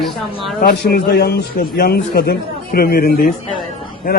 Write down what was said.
Karşınızda Yalnız Kadın premierindeyiz. Evet. Neler